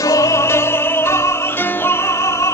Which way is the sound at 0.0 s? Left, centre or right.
Left.